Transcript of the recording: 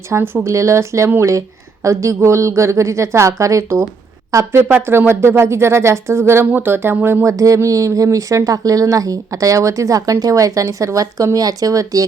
छान फुगलेलं असल्यामुळे अगदी गोल गरगरीत त्याचा आकार येतो. आप्पे पात्र मध्यभागी जरा जास्तच गरम होतं, त्यामुळे मध्ये मी हे मिश्रण टाकलेलं नाही. आता यावरती झाकण ठेवायचं आणि सर्वात कमी आचेवरती.